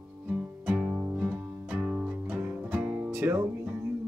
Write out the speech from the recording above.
Tell me you.